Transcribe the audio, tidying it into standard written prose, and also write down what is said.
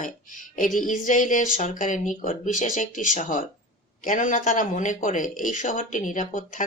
এটি ইসরায়েলের সরকারের নিকট বিশেষ একটি শহর, কেননা তারা মনে করে এই শহরটি নিরাপদ।